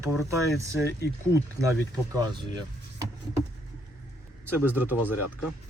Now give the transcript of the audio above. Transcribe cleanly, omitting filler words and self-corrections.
Повертається і кут навіть показує. Це бездротова зарядка.